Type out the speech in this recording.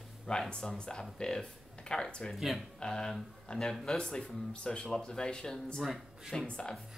Writing songs that have a bit of a character in them. And they're mostly from social observations, things that I've